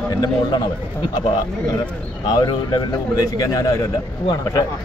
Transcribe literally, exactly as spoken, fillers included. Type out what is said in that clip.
എന്റെ മുകളിലാണ് അവൻ. അപ്പോൾ അങ്ങനെ ആ ഒരു ലെവലിൽ ഉപദേശിക്കാൻ ഞാൻ ആരുമല്ല. പക്ഷേ.